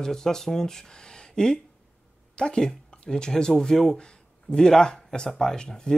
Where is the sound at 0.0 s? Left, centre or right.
Centre.